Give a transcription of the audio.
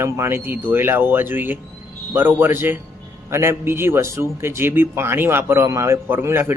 પાણીથી ધોયેલા હોવા જોઈએ, બરોબર છે. અને બીજી વસ્તુ કે જે બી પાણી વાપરવામાં આવે ફોર્મ્યુલા ફીડ.